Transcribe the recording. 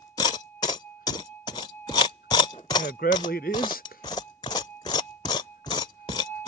How gravelly it is.